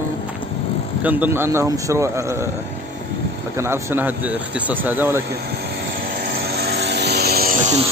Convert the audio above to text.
كنظن انه مشروع، ما كنعرفش أنا هاد الاختصاص هذا، ولكن.